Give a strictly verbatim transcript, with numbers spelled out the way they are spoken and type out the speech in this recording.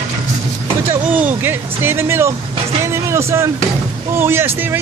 Good job. Oh, get stay in the middle. Stay in the middle, son. Oh yeah, stay right.